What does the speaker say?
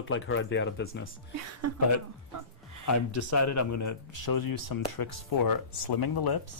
Like her, I'd be out of business. But I've decided I'm going to show you some tricks for slimming the lips.